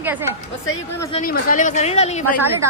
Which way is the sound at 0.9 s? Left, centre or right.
Centre.